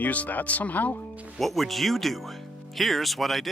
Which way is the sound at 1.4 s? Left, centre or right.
Centre.